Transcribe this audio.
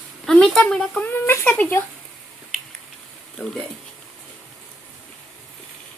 Mamita, mira cómo me cepilló. Today.